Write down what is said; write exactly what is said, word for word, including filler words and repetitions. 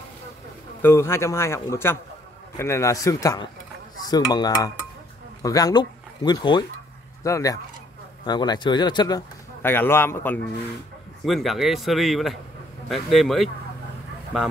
Từ hai trăm hai mươi hoặc một trăm. Cái này là xương thẳng, xương bằng, uh, bằng gang đúc nguyên khối, rất là đẹp. À, con này chơi rất là chất đó. Ngay cả loa vẫn còn nguyên cả cái series này. Đấy, đê em ích.